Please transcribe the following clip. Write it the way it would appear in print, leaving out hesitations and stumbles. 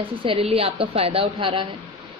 Unnecessarily आपका फ़ायदा उठा रहा है।